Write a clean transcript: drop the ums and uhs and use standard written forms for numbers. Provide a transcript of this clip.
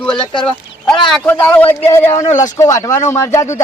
અલગ કરવા. અરે આખો દાડો હોય બે રહેવાનો, લસકો વાટવાનો, માર જા તું.